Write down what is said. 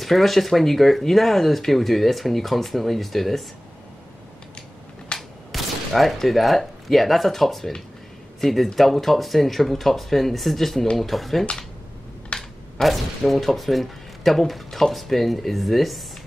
It's pretty much just when you go, you know how those people do this, when you constantly just do this? Right, do that. Yeah, that's a topspin. See, there's double topspin, triple topspin. This is just a normal topspin. Right, normal topspin. Double topspin is this.